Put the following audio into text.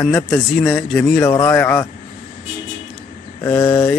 نبتة زينة جميلة ورائعة.